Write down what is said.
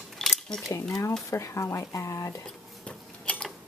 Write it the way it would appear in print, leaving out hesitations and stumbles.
Okay, now for how I add.